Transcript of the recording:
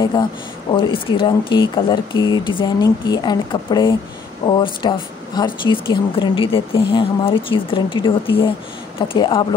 और इसकी रंग की, कलर की, डिज़ाइनिंग की एंड कपड़े और स्टफ़ हर चीज़ की हम गारंटी देते हैं। हमारी चीज़ गारंटीड होती है ताकि आप लोग।